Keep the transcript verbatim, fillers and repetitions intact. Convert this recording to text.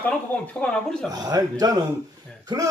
까놓고 보면 표가 나버리잖아요. 아, 이제는 예. 클럽.